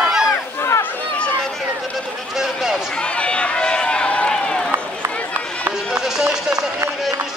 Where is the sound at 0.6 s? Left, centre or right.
Left.